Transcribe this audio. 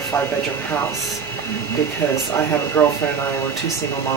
5-bedroom house because I have a girlfriend and I were two single moms.